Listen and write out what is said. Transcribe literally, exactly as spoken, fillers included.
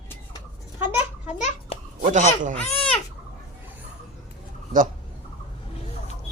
হাতে হাতে। ওটা হাত লাগা দাও।